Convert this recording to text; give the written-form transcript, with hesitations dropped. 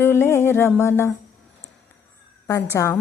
Ramana.